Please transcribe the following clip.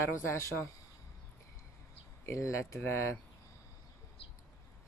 Meghatározása, illetve.